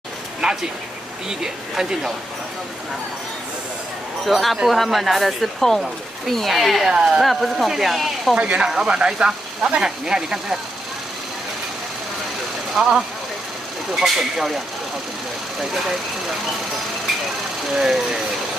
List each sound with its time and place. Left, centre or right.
0.4 s a sound: centre
1.4 s speech: centre
4.3 s speech: centre
8.4 s speech: centre
12.8 s speech: centre
13.9 s speech: centre
17.7 s speech: centre